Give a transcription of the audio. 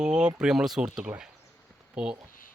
പ്രിയമുള്ള സുഹൃത്തുക്കളെ, ഇപ്പോൾ